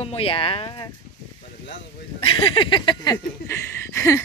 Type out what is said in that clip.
Como ya. Para el lado voy.